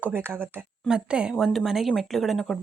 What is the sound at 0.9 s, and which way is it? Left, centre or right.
Speech, centre.